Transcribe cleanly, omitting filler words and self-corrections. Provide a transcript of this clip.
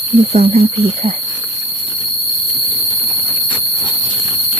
อยู่ฝั่งทางพี้ค่ะ